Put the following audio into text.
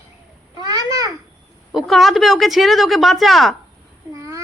না না। ও কাঁদবে, ওকে ছেড়ে দে, ওকে বাঁচা। না।